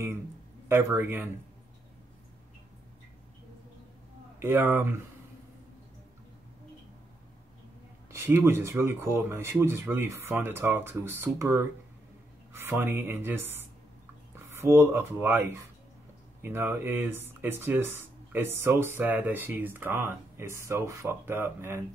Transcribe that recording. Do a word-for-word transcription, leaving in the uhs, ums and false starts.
Ever again. Yeah, um, she was just really cool, man. She was just really fun to talk to. Super funny and just full of life. You know, it's, it's just, it's so sad that she's gone. It's so fucked up, man.